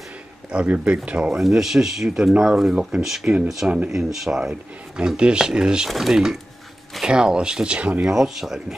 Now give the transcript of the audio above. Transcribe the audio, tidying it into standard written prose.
of your big toe. And this is the gnarly looking skin that's on the inside. And this is the callus that's on the outside.